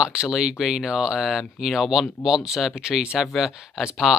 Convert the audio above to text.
Max Allegri, you know, wants Patrice Evra as part